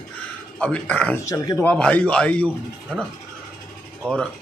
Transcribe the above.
अभी चल के तो आप आई हो, है ना। और।